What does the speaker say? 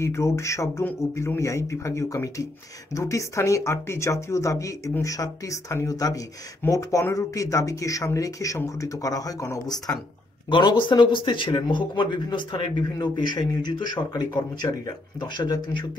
Road, Sabroom ও বিলোনিয়ায় বিভাগীয় committee. দুটি স্থানে ৮টি জাতীয় দাবি এবং ৭টি স্থানীয় দাবি, মোট ১৫টি দাবিকে সামনে রেখে সংঘটিত করা হয় গণ অবস্থান। গণ অবস্থানে উপস্থিত ছিলেন মহকুমার বিভিন্ন স্থানের বিভিন্ন পেশায় নিয়োজিত সরকারি কর্মচারীরা। 10,300।